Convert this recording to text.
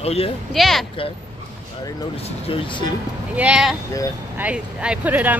Oh, yeah? Yeah. Okay. I didn't know this is Jersey City. Yeah. Yeah. I put it on.